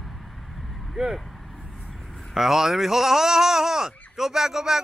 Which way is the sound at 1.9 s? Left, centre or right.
Centre.